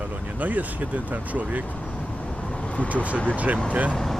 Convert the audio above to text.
Salonie. No jest jeden tam człowiek, uciął sobie drzemkę.